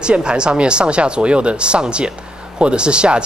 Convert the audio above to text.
键盘上面上下左右的上键或者是下。